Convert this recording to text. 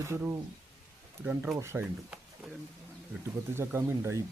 ഇതൊരു 2.5 വർഷമായിട്ടുണ്ട്. 8-10 ചക്കാമ്പി ഉണ്ടായി.